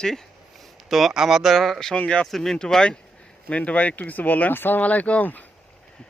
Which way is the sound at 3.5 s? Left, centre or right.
Left.